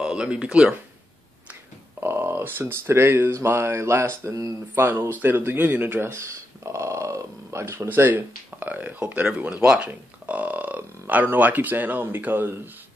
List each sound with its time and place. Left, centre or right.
0.0 s speech: centre
2.0 s speech: right
4.7 s speech: right